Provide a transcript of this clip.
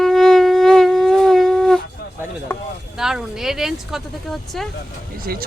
দারুণ। এর রেঞ্জ কত থেকে হচ্ছে? সেই।